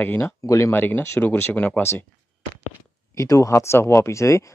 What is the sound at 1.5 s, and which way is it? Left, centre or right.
Speech, centre.